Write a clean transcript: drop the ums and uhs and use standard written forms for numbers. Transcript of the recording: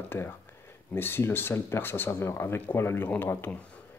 Terre. Mais si le sel perd sa saveur, avec quoi la lui rendra-t-on?